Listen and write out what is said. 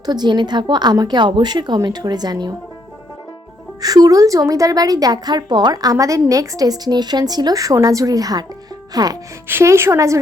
জেনে থাকো আমাকে অবশ্যই কমেন্ট করে জানিও। সুরুল জমিদার বাড়ি দেখার পর আমাদের নেক্সট ডেস্টিনেশন ছিল সোনাঝুরির হাট। হ্যাঁ, সেই সোনাঝুরি।